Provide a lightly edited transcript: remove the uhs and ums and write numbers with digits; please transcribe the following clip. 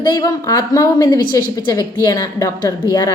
ദൈവം ആത്മാവും എന്ന് വിശേഷിപ്പിച്ച വ്യക്തിയാണ് ഡോക്ടർ BR.